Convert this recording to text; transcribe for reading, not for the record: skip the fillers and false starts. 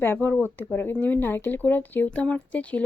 ব্যবহার করতে পারো। কিন্তু আমি নারকেল কোড়া যেহেতু আমার কাছে ছিল।